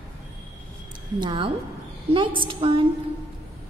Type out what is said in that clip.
Now next one.